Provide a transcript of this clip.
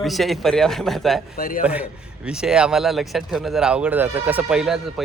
विषय पर्यावरणाचा आहे. पर्यावरण. विषय आम्हाला लक्षात ठेवणं जरा अवघड जातं. कसं पहिल्याच.